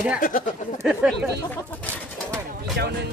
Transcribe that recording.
มีเจ้าหนึ่ง